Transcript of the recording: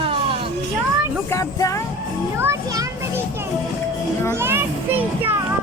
Look at that. Not American. Yes.